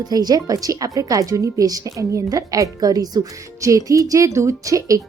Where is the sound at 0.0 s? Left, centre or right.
Right.